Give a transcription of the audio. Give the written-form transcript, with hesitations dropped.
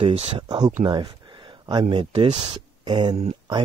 this hook knife. I made this and I